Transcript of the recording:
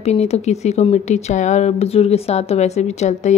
पीनी तो किसी को मीठी चाय, और बुजुर्ग के साथ तो वैसे भी चलता ही।